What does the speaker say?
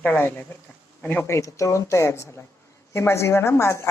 तळायला बरं का. आणि हो का, इथं तळून तयार झाला आहे. हे माझी ना.